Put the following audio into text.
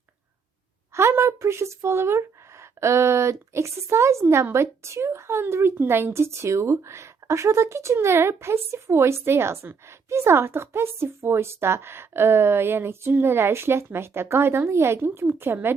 Hi, my precious follower. Exercise number 292. Aşağıdakı cümlələri passive voice-da yazın. Biz artıq passive voice-da, yəni cümlələri işlətməkdə qaydanı yəqin ki, mükəmməl.